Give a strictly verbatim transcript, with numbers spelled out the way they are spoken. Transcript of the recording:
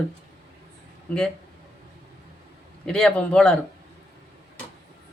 இங்கே இடியாப்பம் போல் இருக்கும்.